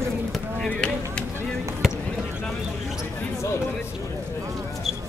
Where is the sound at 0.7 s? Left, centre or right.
Centre.